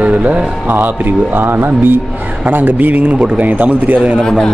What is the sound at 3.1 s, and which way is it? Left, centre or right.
Speech, right.